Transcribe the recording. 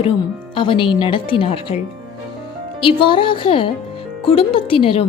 அவனை நடத்தினார்கள். இவ்வாறாக குடும்பத்தினரும்.